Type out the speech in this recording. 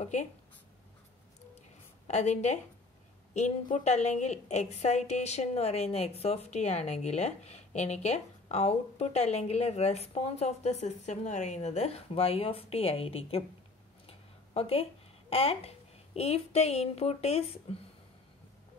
Okay, അതിന്റെ input അല്ലെങ്കിൽ excitation എന്ന് പറയുന്ന X of T ആണെങ്കിൽ എനിക്ക് ഔട്ട്പുട്ട് അല്ലെങ്കിൽ response of the system എന്ന് പറയുന്നത് Y of T ആയിരിക്കും. Okay, and if the input is